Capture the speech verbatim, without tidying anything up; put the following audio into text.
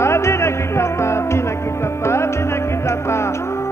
Tina kita ta, tina kita ta, tina kita ta.